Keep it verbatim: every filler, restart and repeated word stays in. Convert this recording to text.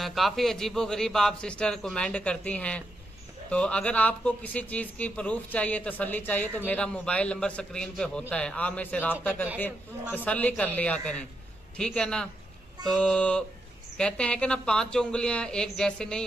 काफ़ी अजीबो गरीब आप सिस्टर कमेंट करती हैं, तो अगर आपको किसी चीज़ की प्रूफ चाहिए, तसल्ली चाहिए, तो मेरा mobile number screen पे होता है, आप मेरे से राब्ता करके तसल्ली कर लिया करें, ठीक है ना। तो कहते हैं कि ना पांच उंगलियां एक जैसी नहीं।